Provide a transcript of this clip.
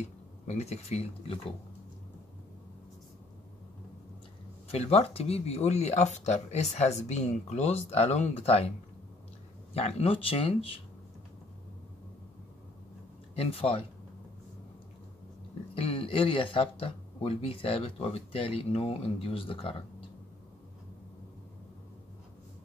Magnetic field لجوه. في ال part B بيقول لي after S has been closed a long time، يعني no change in phi، ال area ثابتة وال B ثابت، وبالتالي no induced current.